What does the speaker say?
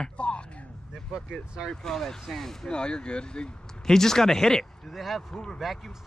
Fuck. They fuck it. Sorry for all that sand. No, you're good. He just got to hit it. Do they have Hoover vacuums?